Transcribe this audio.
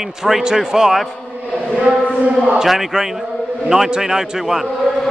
325. Jamie Green, 19.021.